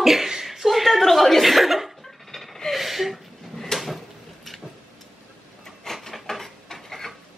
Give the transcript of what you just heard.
손때 들어가겠어요.